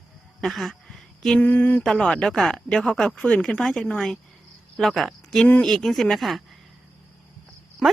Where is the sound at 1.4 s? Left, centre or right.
Left.